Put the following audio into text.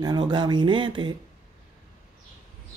A los gabinetes.